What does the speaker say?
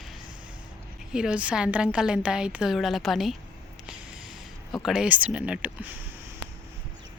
ఈరోజు సాయంత్రం కల్లా ఎంత అవుతుందో చూడాలి పని. ఒక్కడే వేస్తుండ అన్నట్టు.